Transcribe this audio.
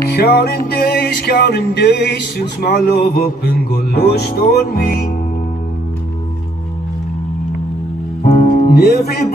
Counting days since my love up and got lost on me. And every